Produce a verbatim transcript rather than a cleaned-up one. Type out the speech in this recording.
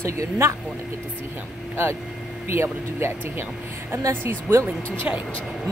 So you're not going to get to see him, uh, be able to do that to him unless he's willing to change.